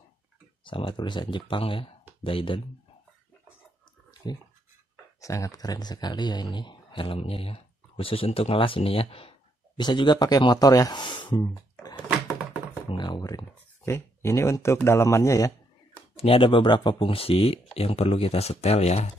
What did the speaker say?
Sama tulisan Jepang ya, Daiden. Oke. Sangat keren sekali ya ini helmnya ya. Khusus untuk ngelas ini ya. Bisa juga pakai motor ya. Ngawur ini. Oke, ini untuk dalamannya ya. Ini ada beberapa fungsi yang perlu kita setel ya.